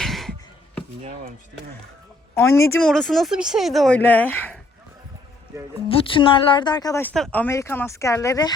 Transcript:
Dünya varmış, değil mi? Anneciğim, orası nasıl bir şeydi öyle? Bu tünellerde arkadaşlar, Amerikan askerleri.